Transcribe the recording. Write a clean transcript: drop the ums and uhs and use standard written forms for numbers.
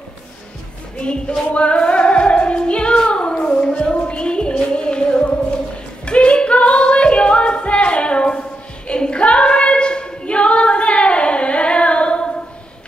Speak the word and you will be healed. Speak over yourself. Encourage yourself.